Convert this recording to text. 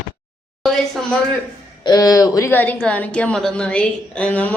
നമ്മൾ ഒരു കാര്യം കാണിക്കാൻ മറന്നുപോയി. നമ്മൾ.